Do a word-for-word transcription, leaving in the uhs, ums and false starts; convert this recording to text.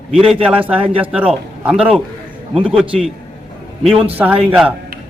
వీరైతే ఎలా సహాయం చేస్తున్నారో అందరూ ముందుకొచ్చి మీ వంతు సహాయంగా.